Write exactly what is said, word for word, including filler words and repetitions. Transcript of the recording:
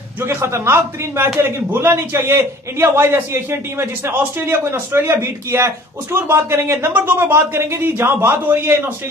जो कि खतरनाक तरीन मैच है, लेकिन भूलना नहीं चाहिए इंडिया वाइज ऐसी एशियन टीम है जिसने ऑस्ट्रेलिया को in Australia beat किया है, उसके ऊपर बात करेंगे। नंबर दो पे बात करेंगे जी, जहां बात हो रही है इन ऑस्ट्रेलिया।